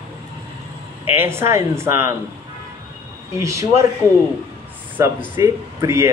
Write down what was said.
ऐसा इंसान ईश्वर को सबसे प्रिय।